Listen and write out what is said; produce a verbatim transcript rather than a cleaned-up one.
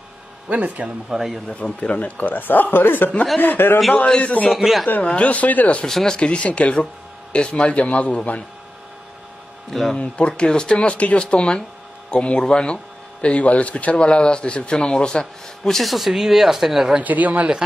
Bueno, es que a lo mejor a ellos les rompieron el corazón, por eso, ¿no? No, no, digo, Pero no, ese es es como, otro tema. mira, Yo soy de las personas que dicen que el rock es mal llamado urbano. Claro. Mm, porque los temas que ellos toman como urbano, te digo, al escuchar baladas, decepción amorosa, pues eso se vive hasta en la ranchería más lejana.